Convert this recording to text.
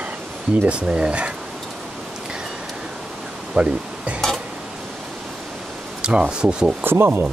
いいですね。やっぱり。ああ、そうそう、くまモン。